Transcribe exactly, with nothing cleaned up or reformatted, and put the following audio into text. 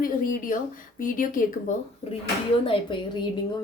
റീഡിയോ video കേൾക്കുമ്പോൾ, റീഡിയോ എന്നായിപ്പോയി, റീഡിങ്ങും.